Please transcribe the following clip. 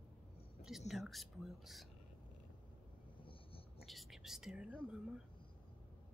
This dog spoils. Just keep staring at Mama.